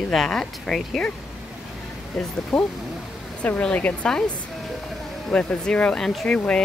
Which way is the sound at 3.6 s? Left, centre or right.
Left.